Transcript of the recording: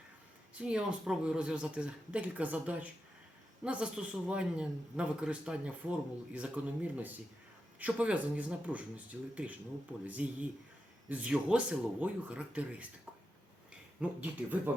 Сьогодні я вам спробую розв'язати декілька задач на застосування, на використання формул і закономірностей, що пов'язані з напруженістю електричного поля, з його силовою характеристикою. Ну, діти, ви